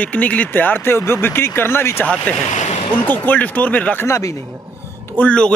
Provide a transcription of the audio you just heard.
बिकने के लिए तैयार थे, वो बिक्री करना भी चाहते हैं, उनको कोल्ड स्टोर में रखना भी नहीं है। तो उन लोगों।